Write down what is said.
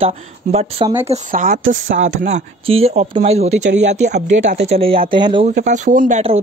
था, बट समय के साथ साथ ना चीज़ें ऑप्टिमाइज़ होती चली जाती है, अपडेट आते चले जाते हैं, लोगों के पास फ़ोन बेटर।